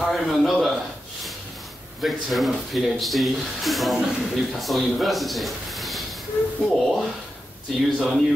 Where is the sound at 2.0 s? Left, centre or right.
Centre.